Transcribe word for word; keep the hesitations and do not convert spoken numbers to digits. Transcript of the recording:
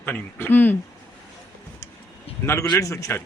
నేను మ్మ్. నలుగురు లేడీస్ వచ్చారు.